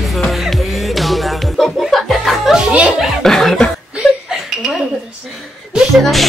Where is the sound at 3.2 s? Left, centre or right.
Centre.